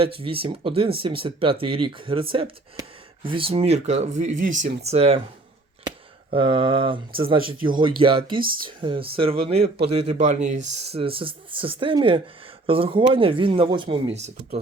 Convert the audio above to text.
5, 8, 1, 75 рік рецепт. Вісьмірка, 8 це значить його якість сировини по дев'ятибальній системі розрахування він на восьмому місці. Тобто